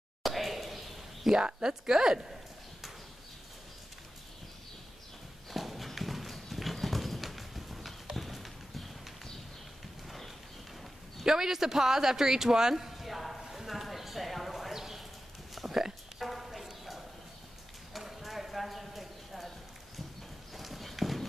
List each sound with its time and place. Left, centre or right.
0.2 s a sound: centre
1.3 s speech: right
5.5 s clip-clop: centre
10.0 s horse: centre
11.2 s speech: centre
12.7 s clip-clop: centre
14.7 s clip-clop: centre
15.6 s a sound: centre
17.9 s clip-clop: centre
20.5 s clip-clop: centre